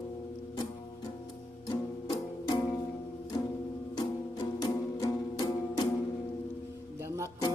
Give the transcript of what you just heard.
Dama ko.